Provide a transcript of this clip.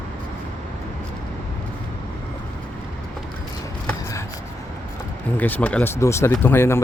Ayan guys, mag alas 2 na dito ngayon ng